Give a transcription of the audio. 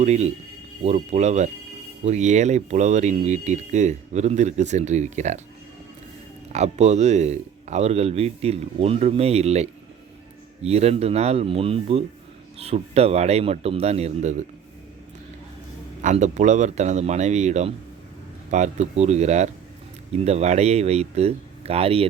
ஊரில் ஒரு புலவர் ஒரு ஏழை புலவரின் வீட்டிற்கு விருந்திற்கு சென்றிருக்கிறார். அப்போது அவர்கள் வீட்டில் ஒன்றுமே இல்லை. 2 நாள் முன்பு சுட்ட வடை மட்டும்தான் இருந்தது. அந்த புலவர் தனது மனைவியிடம் பார்த்து கூறுகிறார், இந்த வடையை வைத்து காரிய.